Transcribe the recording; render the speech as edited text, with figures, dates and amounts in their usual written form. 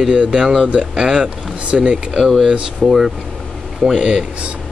To download the app CynicOS 4.x.